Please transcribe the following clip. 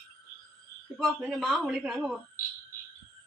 ഇപ്പോ നിന്റെ മാമ വിളിക്കണം, അങ്ങ് പോ.